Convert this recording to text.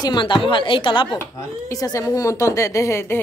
Si mandamos al... ¡Ey, Talapo! Y si hacemos un montón de.